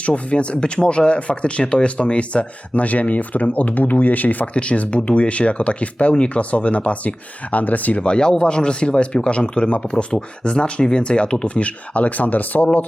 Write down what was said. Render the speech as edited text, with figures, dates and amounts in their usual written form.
Więc być może faktycznie to jest to miejsce na ziemi, w którym odbuduje się i faktycznie zbuduje się jako taki w pełni klasowy napastnik Andre Silva. Ja uważam, że Silva jest piłkarzem, który ma po prostu znacznie więcej atutów niż Aleksander Sorloth.